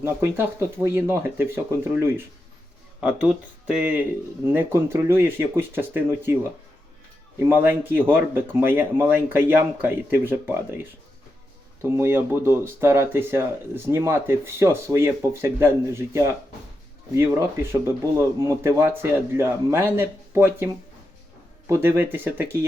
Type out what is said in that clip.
На коньках то твої ноги, ти все контролюєш. А тут ти не контролюєш якусь частину тіла. І маленький горбик, маленька ямка, і ти вже падаєш. Тому я буду старатися знімати все своє повсякденне життя в Європі, щоб була мотивація для мене потім подивитися такі.